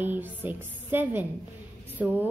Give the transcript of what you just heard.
6, 7. So